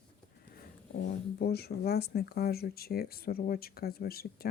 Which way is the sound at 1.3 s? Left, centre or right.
Left.